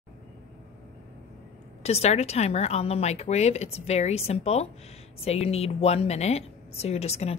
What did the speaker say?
To start a timer on the microwave, it's very simple. Say you need 1 minute, so you're just gonna